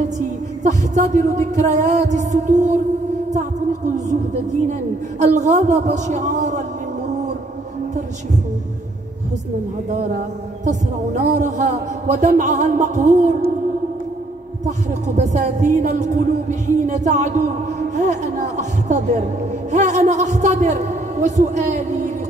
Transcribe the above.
التي تحتضر ذكريات السطور، تعتنق الزهد دينا، الغضب شعارا للمرور، ترشف حزن العذارى، تصرع نارها ودمعها المقهور، تحرق بساتين القلوب حين تعدو. ها أنا أحتضر، ها أنا أحتضر، وسؤالي.